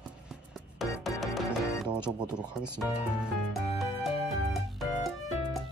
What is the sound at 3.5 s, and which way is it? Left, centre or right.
Music, centre.